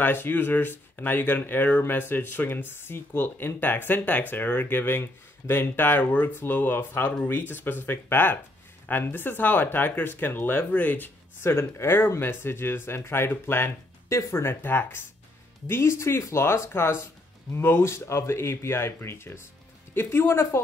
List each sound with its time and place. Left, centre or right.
0.0 s speech: left
11.4 s speech: left